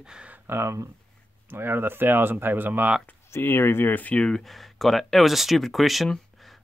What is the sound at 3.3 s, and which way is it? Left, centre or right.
Speech, left.